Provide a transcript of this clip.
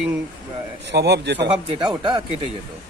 স্বভাব যেটা ওটা কেটে যেত।